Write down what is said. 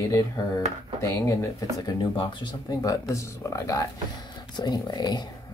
Her thing and if it's like a new box or something, but this is what I got. So anyway,